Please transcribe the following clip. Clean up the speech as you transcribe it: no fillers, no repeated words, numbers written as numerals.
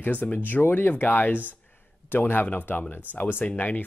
Because the majority of guys don't have enough dominance. I would say